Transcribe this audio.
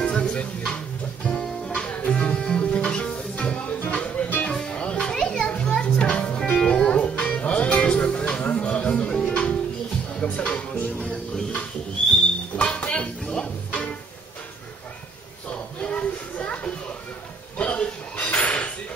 Comme ça.